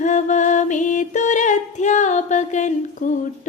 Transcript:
അനുഭവമേതൊരധ്യാപകൻ കൂട്ടു.